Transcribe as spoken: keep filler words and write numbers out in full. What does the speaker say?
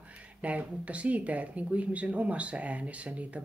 näin, mutta siitä, että niin kuin ihmisen omassa äänessä niitä.